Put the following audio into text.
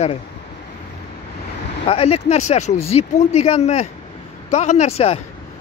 Ә элек нәрсә шул? Зипун дигәнме? Тагы нәрсә?